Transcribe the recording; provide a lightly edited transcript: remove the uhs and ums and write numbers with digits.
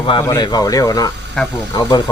ว่าบ่ได้เว้าเร็วเนาะ ครับผม เอาเบิ่ง